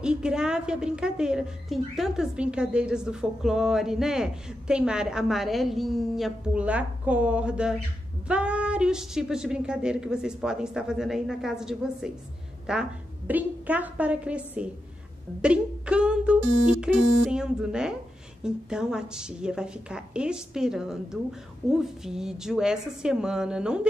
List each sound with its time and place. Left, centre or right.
0.0 s a woman's voice: centre